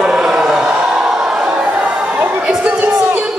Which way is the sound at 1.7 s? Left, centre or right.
Right.